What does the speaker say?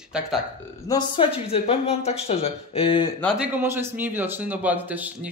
Tak. No słuchajcie, widzę, powiem wam tak szczerze. No Adiego może jest mniej widoczny, no bo Adi też nie